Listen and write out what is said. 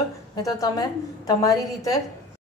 નહીં તો તમે તમારી રીતે.